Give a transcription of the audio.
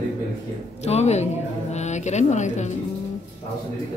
Dari Belgia. Oh, Belgia. Nah, kirain orang Italia. Tahu sendiri.